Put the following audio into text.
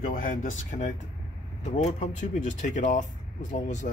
Go ahead and disconnect the roller pump tube and just take it off as long as